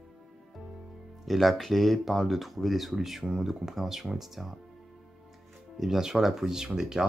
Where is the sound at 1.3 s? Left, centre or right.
Centre.